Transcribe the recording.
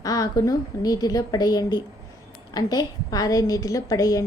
ఆ ఆకును నీటిలో పడేయండి. అంటే పారే నీటిలో పడేయండి.